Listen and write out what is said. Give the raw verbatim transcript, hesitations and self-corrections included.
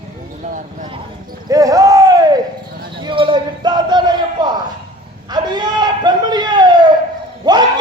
ஏஹே, இவளை விட்டா தானே எப்பா. அடியே பெண்மணியே.